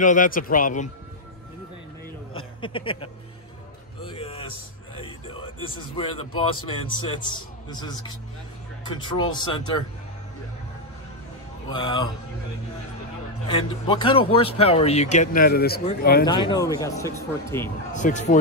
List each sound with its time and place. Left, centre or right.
0.0 s speech: left
2.6 s speech: centre
4.0 s music: centre
4.9 s a sound: centre
7.2 s speech: centre
11.7 s speech: centre
13.5 s speech: centre
16.3 s speech: centre
17.9 s speech: left